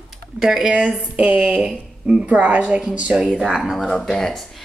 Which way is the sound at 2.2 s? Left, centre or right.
Right.